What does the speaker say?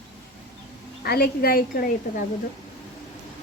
आले की गाई इकडे येतात अगोदर.